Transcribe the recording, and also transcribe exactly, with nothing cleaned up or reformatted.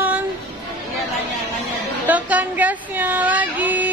Tekan gasnya lagi.